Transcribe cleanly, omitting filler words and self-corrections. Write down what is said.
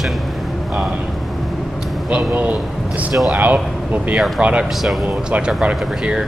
What we'll distill out will be our product. So we'll collect our product over here.